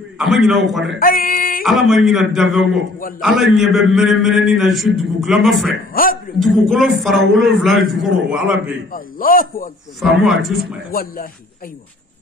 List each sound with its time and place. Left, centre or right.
0.2 s a man's voice: centre
0.9 s a man's voice: left
1.6 s a man's voice: centre
5.9 s a man's voice: left
6.4 s a man's voice: centre
8.9 s a man's voice: left
10.2 s a man's voice: centre
10.9 s a man's voice: left